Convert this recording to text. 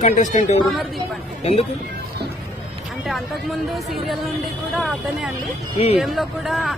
Contestant ఎవరు? అమర్దీప్ అండి. ఎందుకు? అంటే అంతకుముందు సీరియల్ నుండి కూడా అతనే అండి. గేమ్ లో కూడా.